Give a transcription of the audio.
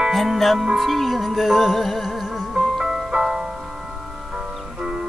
And I'm feeling good.